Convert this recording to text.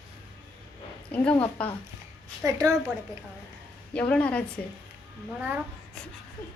எங்கே உங்கள் அப்பா? பெட்ரோல் போட போயிருக்காங்க. எவ்வளோ நேரம் ஆச்சு? ரொம்ப நேரம்.